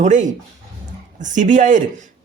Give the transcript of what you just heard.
ধরেই সিবিআইয়ের।